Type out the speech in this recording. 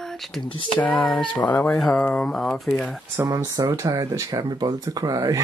Been discharged, we're on our way home, out of here. Someone's so tired that she can't be bothered to cry.